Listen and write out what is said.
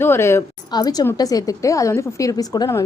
ஒரு அவிச்ச முட்டை சேர்த்துக்கிட்டு அது வந்து 50 ருபீஸ் கூட நம்ம.